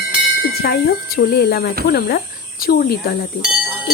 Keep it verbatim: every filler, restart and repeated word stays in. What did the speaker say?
তো যাই হোক, চলে এলাম এখন আমরা চণ্ডীতলাতে।